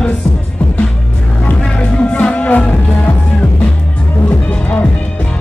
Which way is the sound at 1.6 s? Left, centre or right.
Left.